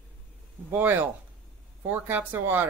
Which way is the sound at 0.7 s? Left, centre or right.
Right.